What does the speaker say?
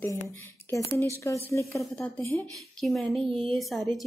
हैं। कैसे निष्कर्ष लिखकर बताते हैं कि मैंने ये सारे।